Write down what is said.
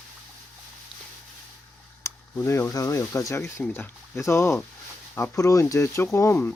오늘 영상은 여기까지 하겠습니다. 그래서 앞으로 이제 조금